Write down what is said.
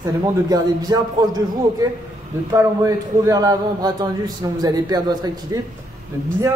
Ça demande de le garder bien proche de vous, ok? De ne pas l'envoyer trop vers l'avant, bras tendu, sinon vous allez perdre votre équilibre. De bien